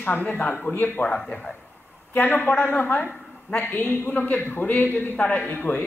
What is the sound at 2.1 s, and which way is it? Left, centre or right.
A woman's voice, left.